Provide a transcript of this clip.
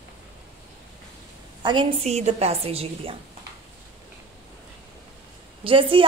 Again see the passage area. जैसे ही